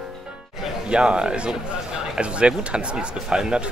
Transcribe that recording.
Ja, also sehr gut hat es uns gefallen natürlich.